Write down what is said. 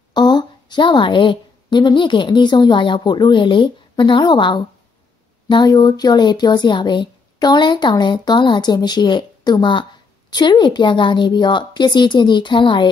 အော်ရပါတယ်။နေမမြင့်ခင်အနည်းဆုံးရွာရောက်ဖို့လိုတယ်လေ။မနာတော့ပါဘူး။နောင်ရိုးပြောလဲပြောစရာပဲ။တောလန်းတောင်လန်းသွားလာခြင်းမရှိတဲ့သူမချွေးတွေပြန်ကနေပြီးတော့ပစ္စည်းချင်းကြီးထမ်းလာတဲ့